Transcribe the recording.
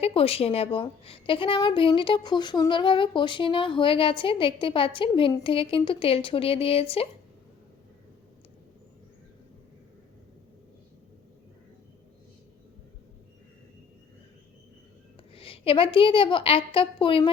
কষিয়ে নেব। তো এখানে আমার ভেন্ডিটা খুব সুন্দরভাবে কষিয়ে নেওয়া হয়ে গেছে, দেখতে পাচ্ছেন ভেন্ডি থেকে কিন্তু তেল ছড়িয়ে দিয়েছে। এবার দিয়ে দেব 1 কাপ পরিমাণ।